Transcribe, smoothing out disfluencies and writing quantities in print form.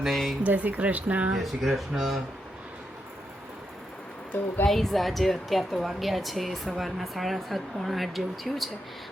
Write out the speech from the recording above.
જય શ્રી કૃષ્ણ. જય શ્રી કૃષ્ણ. તો ગાઈઝ, આજે અત્યાર તો વાગ્યા છે સવારના 7:30, 7:45 જેવું થયું છે.